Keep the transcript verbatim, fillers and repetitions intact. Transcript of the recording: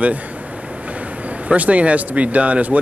It. First thing that has to be done is what